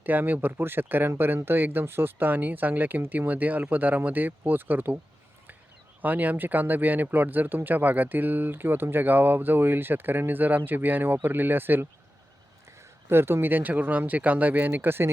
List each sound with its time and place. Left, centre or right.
0.0 s speech: right
6.0 s speech: right
13.1 s speech: right